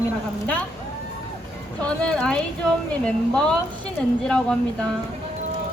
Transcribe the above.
이라고 합니다. 저는 아이즈원리 멤버 신은지라고 합니다.